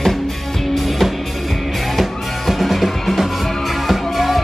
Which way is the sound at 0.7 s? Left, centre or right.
Centre.